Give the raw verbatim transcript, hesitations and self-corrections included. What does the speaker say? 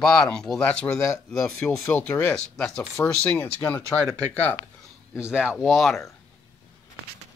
Bottom. Well, that's where that the fuel filter is. That's the first thing it's gonna try to pick up, is that water.